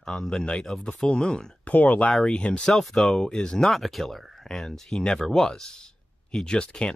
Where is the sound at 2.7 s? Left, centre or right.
Centre.